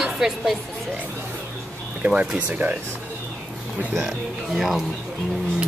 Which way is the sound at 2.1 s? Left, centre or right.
Right.